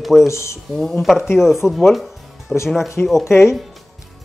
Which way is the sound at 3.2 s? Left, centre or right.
Left.